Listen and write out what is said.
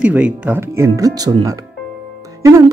வைத்தார் என்று சொன்னார். என்.